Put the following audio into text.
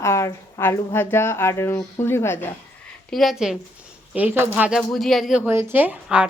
আর আলু ভাজা আর কুলি ভাজা, ঠিক আছে? এইসব ভাজাভুজি আজকে হয়েছে। আর।